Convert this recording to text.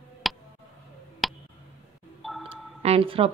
Answer.